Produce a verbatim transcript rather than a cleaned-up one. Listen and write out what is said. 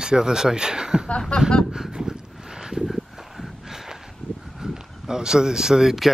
It's the other side. Oh, so, so they'd get.